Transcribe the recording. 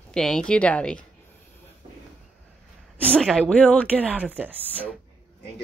Thank you, Daddy. She's like, I will get out of this. Nope. Ain't.